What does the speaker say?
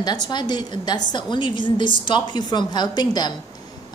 That's the only reason they stop you from helping them.